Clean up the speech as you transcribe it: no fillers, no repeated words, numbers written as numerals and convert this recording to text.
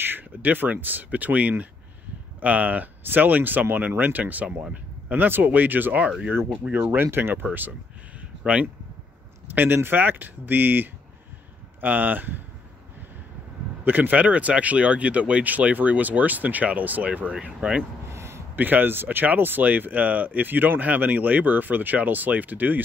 Difference between selling someone and renting someone. And that's what wages are. You're renting a person, right? And in fact, the Confederates actually argued that wage slavery was worse than chattel slavery, right? Because a chattel slave, if you don't have any labor for the chattel slave to do, you